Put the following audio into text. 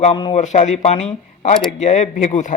ગામનું વરસાદી પાણી આ જગ્યાએ ભેગું થાય.